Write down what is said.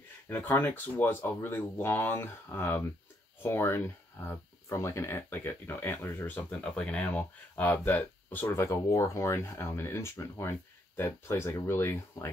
And a carnyx was a really long horn from like a, you know, antlers or something of like an animal that was sort of like a war horn, an instrument horn that plays like a really